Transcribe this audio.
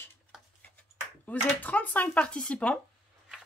Vous êtes 35 participants.